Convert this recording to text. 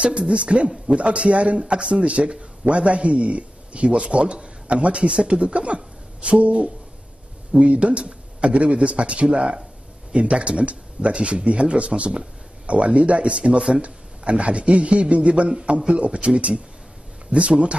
Accept this claim without hearing, asking the Sheikh whether he was called and what he said to the governor. So we don't agree with this particular indictment that he should be held responsible. Our leader is innocent, and had he been given ample opportunity, this will not